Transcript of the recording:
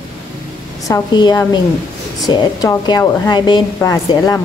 Sau khi mình sẽ cho keo ở hai bên và sẽ làm.